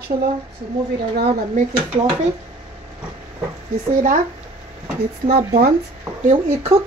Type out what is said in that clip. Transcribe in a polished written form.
To move it around and make it fluffy. You see that? It's not burnt. It cooked.